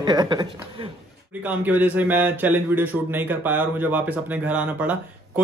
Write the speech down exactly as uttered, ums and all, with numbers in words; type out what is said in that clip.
काम की वजह से मैं challenge video shoot नहीं कर पाया और मुझे वापस अपने घर आना पड़ा।